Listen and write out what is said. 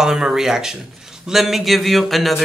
Polymer reaction. Let me give you another